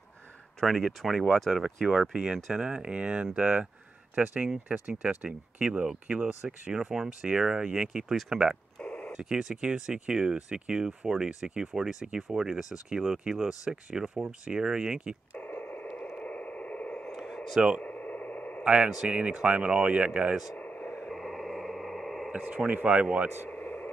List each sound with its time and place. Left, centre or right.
0.6 s speech: centre
8.8 s telephone: left
9.1 s speech: centre
15.3 s radio: left
17.1 s a sound: centre
17.6 s speech: centre
17.8 s a sound: left
18.6 s speech: centre
20.5 s a sound: left
21.1 s radio: centre
22.3 s speech: centre
23.5 s vehicle: left